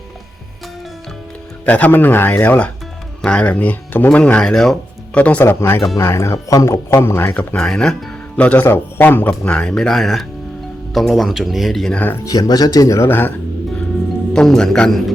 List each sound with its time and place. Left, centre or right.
1.6 s speech: centre
4.2 s speech: centre
5.1 s speech: centre
5.5 s speech: left
7.5 s speech: centre
9.4 s speech: centre
12.2 s speech: left
13.1 s speech: left
14.3 s speech: centre